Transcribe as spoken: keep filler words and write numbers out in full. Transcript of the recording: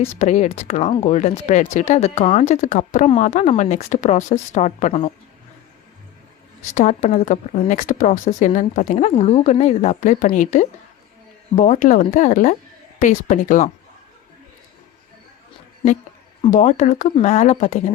Spray அடிச்சுக்கலாம். Golden spray அடிச்சுக்கிட்டு அது காஞ்சதுக்கு அப்புறமா தான் நம்ம next process start பண்ணணும். ஸ்டார்ட் பண்ணதுக்கப்புறம் நெக்ஸ்ட் ப்ராசஸ் என்னென்னு பார்த்தீங்கன்னா, க்ளூகன்னை இதில் அப்ளை பண்ணிவிட்டு பாட்டிலை வந்து அதில் பேஸ்ட் பண்ணிக்கலாம். நெக் பாட்டிலுக்கு மேலே பார்த்தீங்கன்னா.